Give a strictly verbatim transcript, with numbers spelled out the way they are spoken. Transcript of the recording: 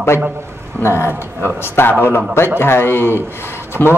ពិកណា Stade Olympique ហើយឈ្មោះ។